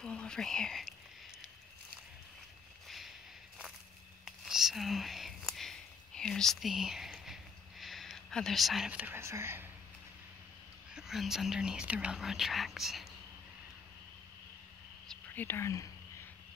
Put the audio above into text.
Over here. So here's the other side of the river. It runs underneath the railroad tracks. It's pretty darn.